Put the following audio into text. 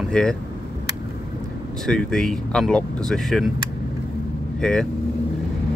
Here to the unlocked position here.